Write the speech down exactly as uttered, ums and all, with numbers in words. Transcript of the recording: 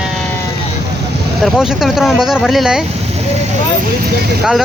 तर पाहू शकता मित्रांनो, बाजार भरलेला आहे काल.